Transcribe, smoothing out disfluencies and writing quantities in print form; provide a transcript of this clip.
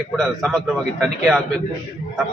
ಕೂಡ ಸಮಗ್ರವಾಗಿ ತನಿಖೆ ಆಗಬೇಕು.